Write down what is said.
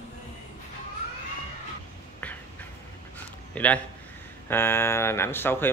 Thì đây, hình ảnh sau khi.